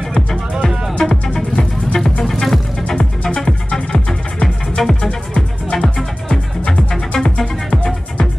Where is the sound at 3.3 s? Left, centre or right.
Left.